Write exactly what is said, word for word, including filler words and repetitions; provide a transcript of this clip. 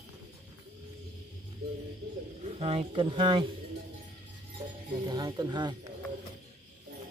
Hai cân hai. Này thì hai cân hai.